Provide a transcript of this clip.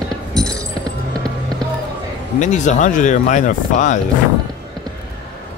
Mini's 100 here, mine are 5.